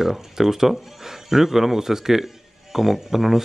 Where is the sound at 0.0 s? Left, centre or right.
Centre.